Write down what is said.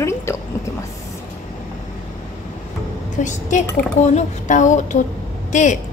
るりんと剥けます。そしてここの蓋を取って。